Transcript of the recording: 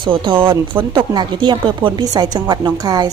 โสธร ฝนตกหนักอยู่ที่อำเภอโพนพิสัยจังหวัดหนองคาย